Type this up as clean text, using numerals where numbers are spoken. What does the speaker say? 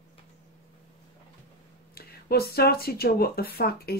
What started your what the fuck is